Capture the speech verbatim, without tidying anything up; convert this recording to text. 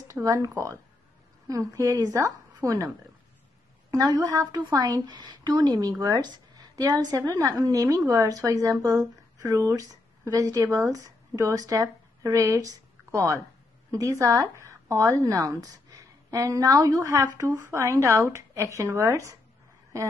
One call. Hmm, here is the phone number. Now you have to find two naming words. There are several naming words, for example, fruits, vegetables, doorstep, rates, call. These are all nouns. And now you have to find out action words.